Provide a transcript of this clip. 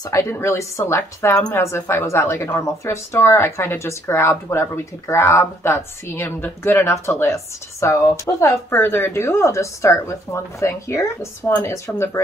I didn't really select them as if I was at like a normal thrift store. I kind of just grabbed whatever we could grab that seemed good enough to list. So without further ado, I'll just start with one thing here. This one is from the